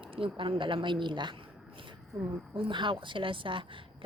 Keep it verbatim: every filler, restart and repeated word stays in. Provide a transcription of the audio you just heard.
Yung parang galamay nila. Um, humahawak sila sa.